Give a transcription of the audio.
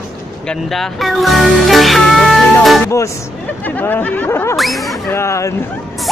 Ganda. Boss Lino, si Boss. Yan.